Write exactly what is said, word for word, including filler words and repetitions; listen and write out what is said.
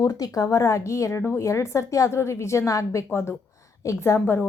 ಪೂರ್ತಿ ಕವರ್ ಆಗಿ ಎರಡು ಎರಡು ಸರ್ತಿ ಆದರೂ ರಿವಿಷನ್ ಆಗಬೇಕು ಅದು ಎಕ್ಸಾಮ್ ಬರುವ.